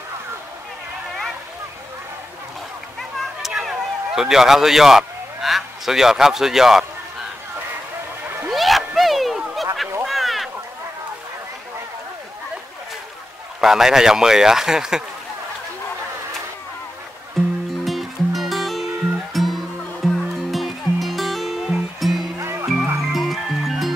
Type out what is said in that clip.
สุดยอดครับ สุดยอด สุดยอดครับ สุดยอด ป่าไหนถ้าอย่าเมื่อยอะ